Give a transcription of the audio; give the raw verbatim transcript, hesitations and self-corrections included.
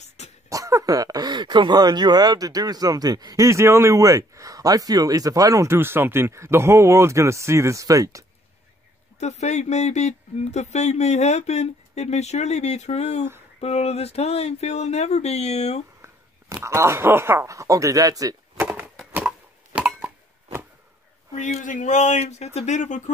Come on, you have to do something. He's the only way. I feel is if I don't do something, the whole world's gonna see this fate. The fate may be, the fate may happen. It may surely be true, but all of this time, Phil will never be you. Okay, that's it. Reusing rhymes, it's a bit of a